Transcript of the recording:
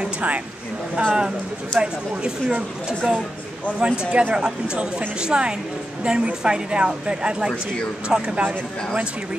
Time. But if we were to go run together up until the finish line, then we'd fight it out. But I'd like to talk about it once we reach.